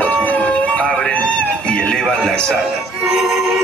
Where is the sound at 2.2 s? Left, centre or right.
Centre.